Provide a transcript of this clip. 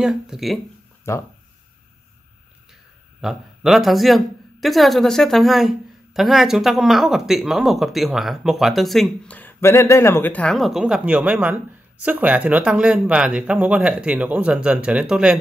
Nhá, thật kỹ. Đó. Đó, đó là tháng Giêng. Tiếp theo chúng ta xét tháng 2. Tháng 2 chúng ta có Mão gặp Tỵ, Mão Mộc gặp Tỵ Hỏa, Mộc Hỏa tương sinh. Vậy nên đây là một cái tháng mà cũng gặp nhiều may mắn. Sức khỏe thì nó tăng lên và thì các mối quan hệ thì nó cũng dần dần trở nên tốt lên.